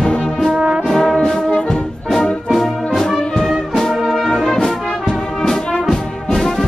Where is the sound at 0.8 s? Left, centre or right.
Centre.